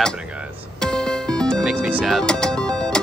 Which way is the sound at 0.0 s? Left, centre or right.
Centre.